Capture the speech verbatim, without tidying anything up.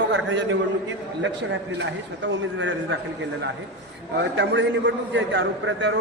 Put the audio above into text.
कारखान्याच्या निवडणुकीत लक्ष घातलेलं आहे, स्वतः उमेदवारी अर्ज दाखल केलेला आहे. अ, त्यामुळे ही निवडणूक जी आहे ती आरोप प्रत्यारोप.